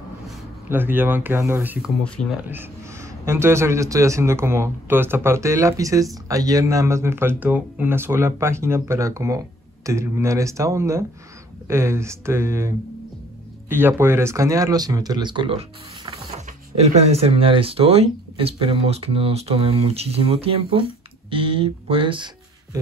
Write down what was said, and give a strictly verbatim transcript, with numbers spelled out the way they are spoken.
Las que ya van quedando así como finales. Entonces ahorita estoy haciendo como toda esta parte de lápices. Ayer nada más me faltó una sola página para como terminar esta onda. Este, y ya poder escanearlos y meterles color. El plan es terminar esto hoy. Esperemos que no nos tome muchísimo tiempo. Y pues...